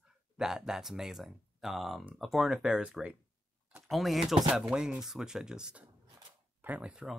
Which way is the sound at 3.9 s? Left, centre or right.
Centre.